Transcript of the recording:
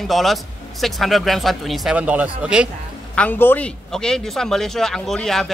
$600 grams one, $27, okay? Angoli, okay, this one Malaysia Angoli,